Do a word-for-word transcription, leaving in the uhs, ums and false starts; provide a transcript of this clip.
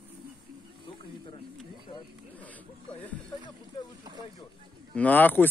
Нахуй.